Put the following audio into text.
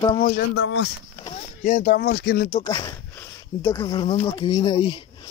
Entramos, ya entramos. Ya entramos, que le toca a Fernando que viene ahí.